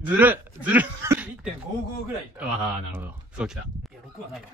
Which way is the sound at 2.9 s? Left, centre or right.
Centre.